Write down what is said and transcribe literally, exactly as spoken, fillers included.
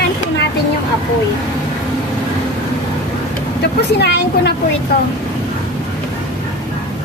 Po natin yung apoy. Ito po, sinaing ko na po ito.